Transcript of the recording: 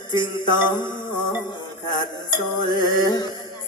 จึงต้องขัดสน